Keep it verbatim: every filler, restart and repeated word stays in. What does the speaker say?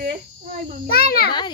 Ay, mami.